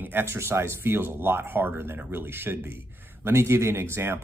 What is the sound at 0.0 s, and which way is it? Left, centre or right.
Speech, right.